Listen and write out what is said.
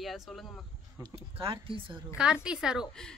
ஐயா சொல்லுங்கம்மா. கார்த்தி சரோ. கார்த்தி சரோ.